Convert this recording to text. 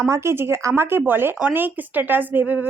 আমাকে বলে অনেক স্ট্যাটাস ভেবে ভেবে।